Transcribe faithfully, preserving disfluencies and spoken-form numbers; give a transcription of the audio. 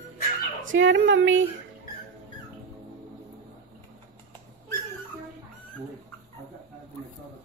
Say hi to Mommy.